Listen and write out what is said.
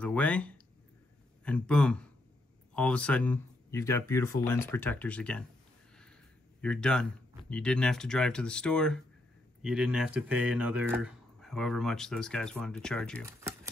The way, and boom, all of a sudden you've got beautiful lens protectors again. You're done. You didn't have to drive to the store. You didn't have to pay another however much those guys wanted to charge you.